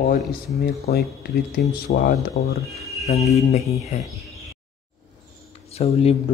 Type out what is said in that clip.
और इसमें कोई कृत्रिम स्वाद और रंगीन नहीं है।